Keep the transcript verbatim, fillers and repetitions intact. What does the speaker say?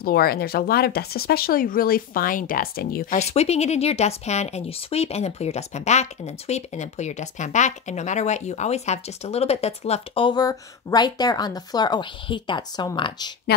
Floor and there's a lot of dust, especially really fine dust, and you are sweeping it into your dustpan and you sweep and then pull your dustpan back and then sweep and then pull your dustpan back, and no matter what, you always have just a little bit that's left over right there on the floor. Oh, I hate that so much. Now